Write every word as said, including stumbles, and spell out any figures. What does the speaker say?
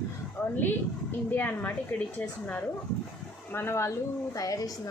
Only India అనమాట ఇక్కడ ఇచ్చేస్తున్నారు. మన వాళ్ళు తయారు చేసిన.